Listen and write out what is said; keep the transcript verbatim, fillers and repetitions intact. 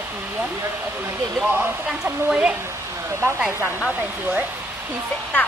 Túi túi để đựng thức ăn chăn nuôi ấy, cái bao tải rắn, bao tải dứa ấy, thì sẽ tạo.